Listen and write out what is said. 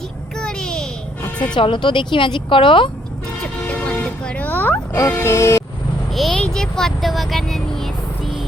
করে। আচ্ছা চলো তো দেখি ম্যাজিক করো। চোখটা বন্ধ করো। ওকে। এই যে পদ্ম বাগানে নিয়ে এসেছি।